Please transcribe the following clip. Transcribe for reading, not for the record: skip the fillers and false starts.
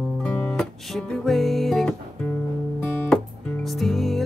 Should be waiting. Still.